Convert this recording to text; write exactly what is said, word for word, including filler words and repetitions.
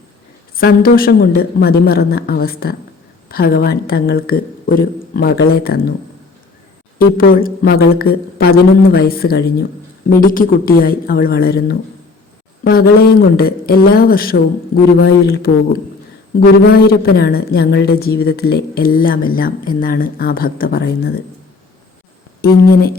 സന്തോഷം കൊണ്ട് മതിമറന്ന അവസ്ഥ. ഭഗവാൻ തങ്ങൾക്ക് ഒരു മകളെ തന്നു. ഇപ്പോൾ മകൾക്ക് പതിനൊന്ന് വയസ്സ് കഴിഞ്ഞു. മിടുക്കി കുട്ടിയായി അവൾ വളരുന്നു. മകളെയും കൊണ്ട് എല്ലാ വർഷവും ഗുരുവായൂരിൽ പോകും. ഗുരുവായൂരപ്പനാണ് ഞങ്ങളുടെ ജീവിതത്തിലെ എല്ലാമെല്ലാം എന്നാണ് ആ ഭക്ത പറയുന്നത്. ഇങ്ങനെ.